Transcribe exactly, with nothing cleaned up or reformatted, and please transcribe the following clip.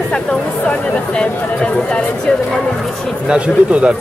È stato un sogno da sempre realizzare il giro del mondo in bici. Innanzitutto dal